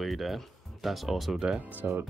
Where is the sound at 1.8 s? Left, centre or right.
Right.